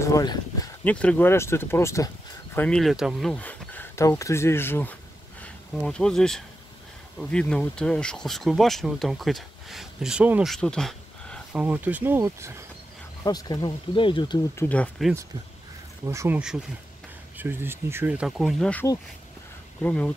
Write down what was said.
Звали. Некоторые говорят, что это просто фамилия там, ну, того, кто здесь жил. Вот здесь видно вот Шуховскую башню, вот там какая-то нарисовано что-то. Вот, то есть, ну вот, Хавская, она вот туда идет и вот туда, в принципе, по большому счету, все здесь ничего я такого не нашел, кроме вот.